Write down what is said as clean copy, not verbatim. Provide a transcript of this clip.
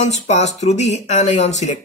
Pass through the anion selective.